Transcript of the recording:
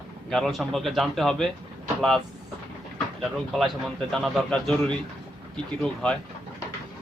গারল সম্পর্কে জানতে হবে, প্লাস এটা রোগ বালাই সম্বন্ধে জানা দরকার জরুরি, কি কি রোগ হয়।